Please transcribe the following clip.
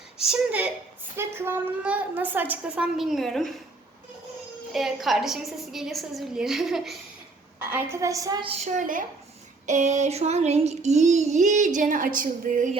Şimdi size kıvamını nasıl açıklasam bilmiyorum. Kardeşimin sesi geliyorsa özür dilerim. Arkadaşlar şöyle şu an rengi iyicene açıldı.